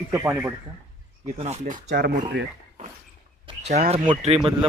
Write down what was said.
इथं पाणी पडतं. इथून आपल्या चार मोटरी आहेत. चार मोटरीमधलं.